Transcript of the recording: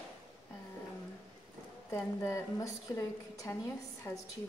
Then the musculocutaneous has two